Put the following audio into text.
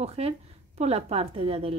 Coger por la parte de adelante.